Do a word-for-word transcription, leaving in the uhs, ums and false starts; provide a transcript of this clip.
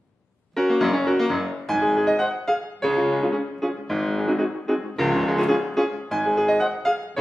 (no speech)